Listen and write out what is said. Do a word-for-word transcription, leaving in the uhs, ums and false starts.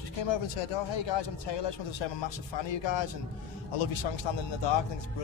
Just came over and said, "Oh, hey guys, I'm Taylor. I just wanted to say I'm a massive fan of you guys, and I love your song Standing in the Dark. I think it's brilliant."